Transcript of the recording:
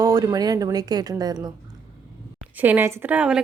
1 മണി 2 മണിയൊക്കെ ആയിട്ടുണ്ടായിരുന്നു. ശനിയാഴ്ചത്തെ രാവിലെ.